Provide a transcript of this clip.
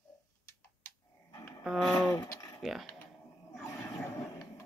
Oh, yeah.